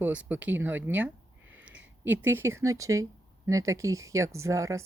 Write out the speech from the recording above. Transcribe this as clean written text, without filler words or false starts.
Спокійного дня і тихих ночей, не таких, як зараз.